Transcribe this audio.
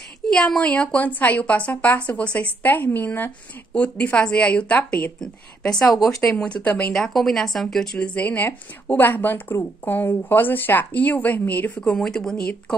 E amanhã, quando sair o passo a passo, vocês terminam de fazer aí o tapete. Pessoal, eu gostei muito também da combinação que eu utilizei, né? O barbante cru com o rosa chá e o vermelho ficou muito bonito.